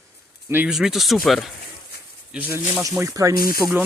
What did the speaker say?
No i brzmi to super. Jeżeli nie masz moich pragnień i poglądów,